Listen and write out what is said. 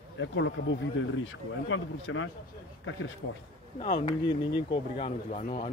E koloka bo vida em risku. Enkuantu profisionais, kal ki resposta? Nau, ningin ka obriganu jua.